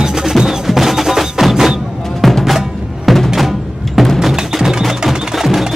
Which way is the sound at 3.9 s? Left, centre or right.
Centre.